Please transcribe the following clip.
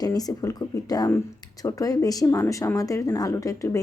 নিচে ফুলকপিটা ছোটোই, বেশি মানুষ আমাদের জন্য আলুটা একটু বেশি।